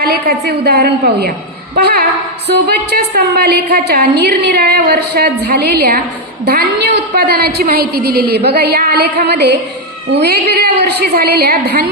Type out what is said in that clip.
आलेखाचे उदाहरण पाहूया. पहा, सोबतच्या स्तंभालेखाच्या निरनिराळ्या वर्षात झालेल्या धान्य उत्पादनाची माहिती दिलेली आहे. बघा, या आलेखामध्ये वेगवेगळ्या वर्षी झालेल्या धान्य.